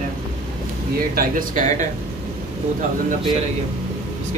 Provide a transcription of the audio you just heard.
ये टाइगर स्कैट है, 2000 का पेयर है ये। इसके।